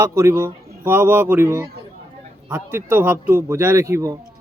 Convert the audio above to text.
কৰিব, খোৱা বোৱা কৰিব, ভাতৃত্ব ভাৱটো বজাই ৰাখিব।